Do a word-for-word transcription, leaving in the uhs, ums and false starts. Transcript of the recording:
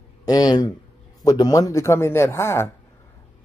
And for the money to come in that high,